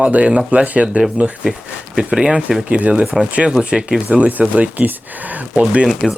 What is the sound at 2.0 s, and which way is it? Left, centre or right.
Speech, centre.